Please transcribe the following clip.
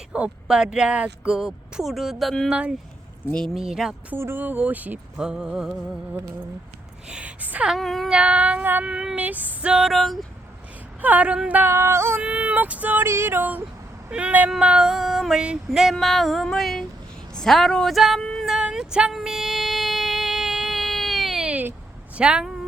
오빠라고 부르던 널 님이라 부르고 싶어. 상냥한 미소로 아름다운 목소리로 내 마음을 내 마음을 사로잡는 장미.